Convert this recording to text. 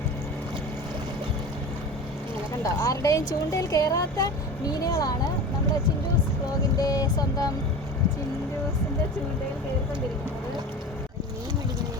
അങ്ങനെ കണ്ടോ, ആരുടെയും ചൂണ്ടയിൽ കയറാത്ത മീനുകളാണ് നമ്മുടെ ചിന്റൂസ് വ്ലോഗിന്റെ സ്വന്തം ചിന്റൂസിന്റെ ചൂണ്ടയിൽ കയറിക്കൊണ്ടിരിക്കുന്നത്. മീൻ പിടിക്കുന്ന.